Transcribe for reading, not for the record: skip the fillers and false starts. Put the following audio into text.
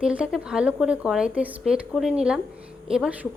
তেলটাকে ভালো করে কড়াইতে স্প্রেড করে নিলাম। এবার।